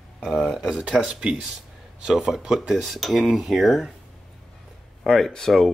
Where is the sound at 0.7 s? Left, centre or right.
Centre.